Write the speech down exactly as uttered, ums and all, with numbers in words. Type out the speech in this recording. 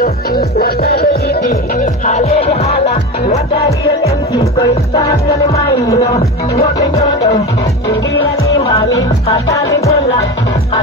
Wattaɓe liɗɗi haalede haala watta Real M C koy sahangane mayino woɓɓe jooɗo ɓe mbiyanimami hatami golla.